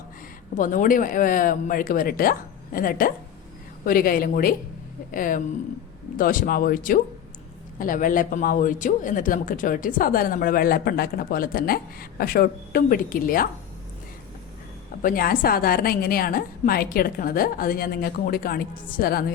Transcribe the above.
അപ്പോൾ ഒന്നുകൂടി മെഴുക്ക് പുരട്ടുക. എന്നിട്ട് ഒരു കയ്യിലും കൂടി ദോശമാവ് ഒഴിച്ചു, അല്ല വെള്ളയപ്പം മാവ് ഒഴിച്ചു. എന്നിട്ട് നമുക്ക് ചുഴറ്റി സാധാരണ നമ്മൾ വെള്ളയപ്പം ഉണ്ടാക്കണ പോലെ തന്നെ, പക്ഷെ ഒട്ടും പിടിക്കില്ല. അപ്പോൾ ഞാൻ സാധാരണ ഇങ്ങനെയാണ് മയക്കിയെടുക്കണത്. അത് ഞാൻ നിങ്ങൾക്കും കൂടി കാണിച്ചു തരാമെന്ന്.